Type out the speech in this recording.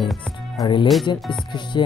Next, her religion is Christian.